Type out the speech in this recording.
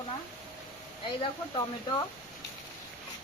না। এই দেখো টমেটো।